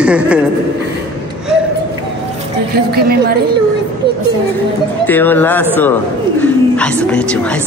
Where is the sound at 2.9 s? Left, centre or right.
Right.